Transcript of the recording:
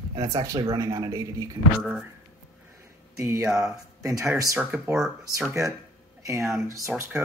And that's actually running on an A to D converter. The entire circuit and source code.